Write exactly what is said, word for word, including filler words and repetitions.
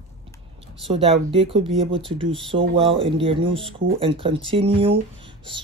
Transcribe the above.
so that they could be able to do so well in their new school and continue.